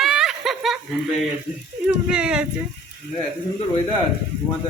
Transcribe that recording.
ঘুম পেয়ে গেছে। ঘুম পেয়ে গেছে। এত সুন্দর ওয়েদার, ঘুমাতে।